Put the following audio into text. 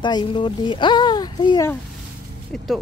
Tayo, Lodi. Ah, yeah. Ito.